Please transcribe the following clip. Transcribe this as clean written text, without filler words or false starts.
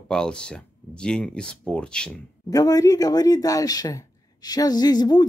Попался. День испорчен. Говори, говори дальше. Сейчас здесь будет.